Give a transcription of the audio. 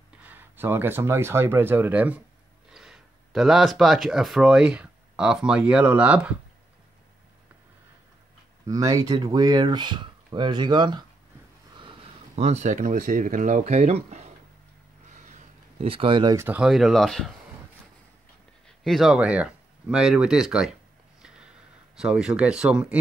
So I'll get some nice hybrids out of them. The last batch of fry off my yellow lab, mated with, where's he gone? One second, we'll see if we can locate him. This guy likes to hide a lot. He's over here, mated with this guy. So we should get some